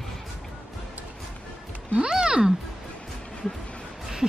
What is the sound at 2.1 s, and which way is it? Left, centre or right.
Speech, right.